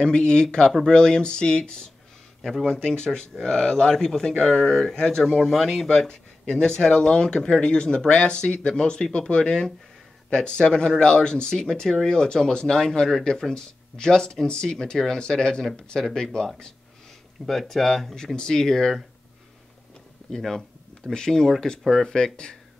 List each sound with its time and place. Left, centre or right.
0.0 s speech: left; by 4.9 s centre
4.9 s speech: centre
6.5 s speech: centre
17.5 s speech: centre
20.2 s speech: centre